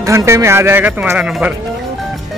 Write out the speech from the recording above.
घंटे में आ जाएगा तुम्हारा नंबर।